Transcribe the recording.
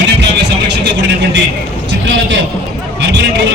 వన్యప్రాణుల సంరక్షణతో కూడినటువంటి చిత్రాలతో urban and rural.